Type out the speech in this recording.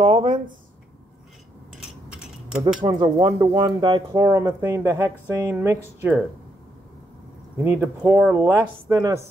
Solvents, but this one's a 1-to-1 dichloromethane to hexane mixture. You need to pour less than a